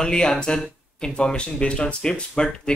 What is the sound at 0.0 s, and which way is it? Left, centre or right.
A man's voice, centre.